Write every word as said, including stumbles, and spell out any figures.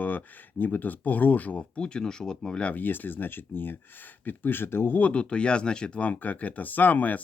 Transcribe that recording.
Нібито погрожував Путіну, що от, мовляв, якщо, значить, не підпишете угоду, то я, значить, вам как это самое.